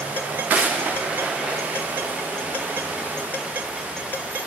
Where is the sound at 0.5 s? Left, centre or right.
Right.